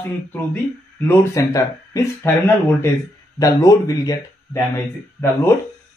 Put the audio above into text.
Through the load center means terminal voltage, the load will get damaged. The load